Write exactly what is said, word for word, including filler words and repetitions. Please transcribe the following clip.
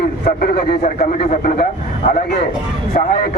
సభ్యులుగా చేశారు, కమిటీ సభ్యులుగా. అలాగే సహాయ.